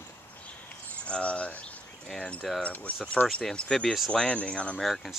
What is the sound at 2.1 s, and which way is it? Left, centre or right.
Speech, left.